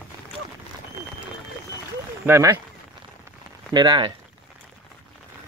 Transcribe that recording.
ได้ไหม ไม่ได้